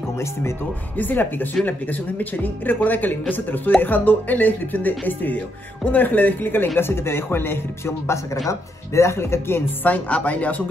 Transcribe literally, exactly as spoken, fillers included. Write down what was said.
Con este método, y es de la aplicación, la aplicación es Mechalink, y recuerda que el enlace te lo estoy dejando en la descripción de este video. Una vez que le des clic al enlace que te dejo en la descripción, vas a acá, le das clic aquí en Sign Up, ahí le das un